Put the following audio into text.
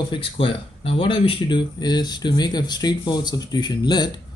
Of x square. Now what I wish to do is to make a straightforward substitution. Let